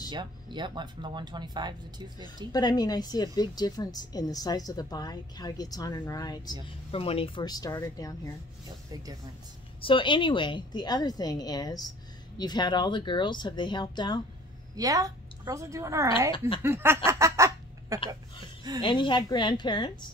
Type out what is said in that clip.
Yep. Went from the 125 to the 250. But I mean, I see a big difference in the size of the bike, how he gets on and rides from when he first started down here. Yep, big difference. So anyway, the other thing is, you've had all the girls. Have they helped out? Yeah, girls are doing all right. And you had grandparents?